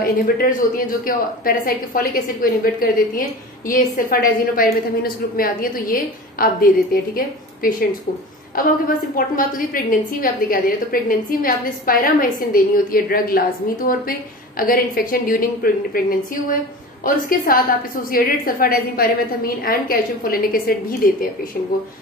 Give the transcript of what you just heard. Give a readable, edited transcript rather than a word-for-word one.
Inhibitors होती हैं जो कि पैरासाइट के फॉलिक एसिड को इनहिबिट कर देती हैं, ये सल्फाडाइजिन और पायरिमेथामीन उस ग्रुप में आती है, तो ये आप दे देते हैं, ठीक है, पेशेंट्स को। अब आपके पास इंपॉर्टेंट बात होती है प्रेगनेंसी में आपने क्या देना है, तो प्रेगनेंसी में आपने स्पायरामाइसिन देनी होती है ड्रग लाजमी तौर पे अगर infection during pregnancy हुआ है, और उसके साथ आप associated sulfadiazine pyrimethamine and calcium folinic acid भी देते हैं पेशेंट को।